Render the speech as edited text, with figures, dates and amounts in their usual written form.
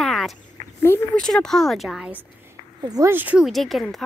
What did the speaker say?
Maybe we should apologize. It was true we did get him.